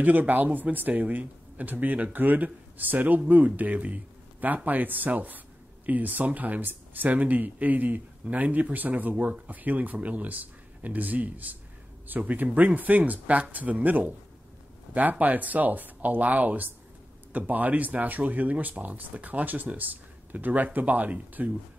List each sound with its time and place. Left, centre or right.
0.0 s speech: right